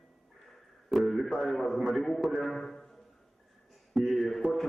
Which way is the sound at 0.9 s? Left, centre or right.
Centre.